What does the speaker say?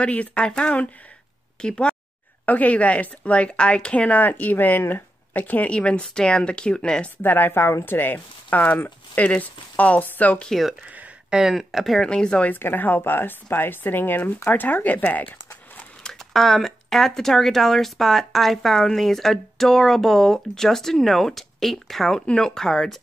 Goodies I found. Keep watching. Okay, you guys, like I can't even stand the cuteness that I found today. It is all so cute. And apparently Zoe's going to help us by sitting in our Target bag. At the Target dollar spot, I found these adorable Just a Note 8-count note cards.